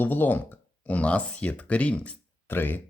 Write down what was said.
Головоломка. У нас є така рівність. 3.